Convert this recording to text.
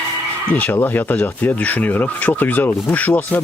İnşallah yatacak diye düşünüyorum. Çok da güzel oldu. Kuş yuvasına.